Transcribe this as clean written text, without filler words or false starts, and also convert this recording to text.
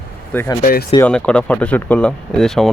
তো এখানটায় এসেছি, অনেক কটা ফটোশ্যুট করলাম। এই যে।